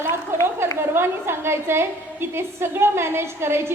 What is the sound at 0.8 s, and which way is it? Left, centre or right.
A woman's voice, right.